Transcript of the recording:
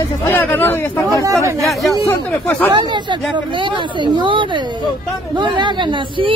Se estoy agarrando y está ya, suélteme pues, ¿Cuál es el problema, señores? No le hagan así.